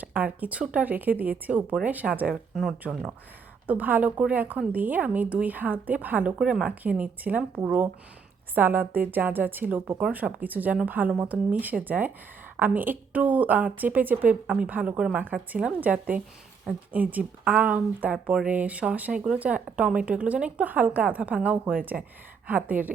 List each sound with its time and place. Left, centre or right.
0.0 s a woman's voice: right
2.3 s speech: centre
3.7 s a woman's voice: right
6.4 s a woman's voice: centre
7.0 s a woman's voice: right
14.9 s a woman's voice: centre
15.8 s a woman's voice: right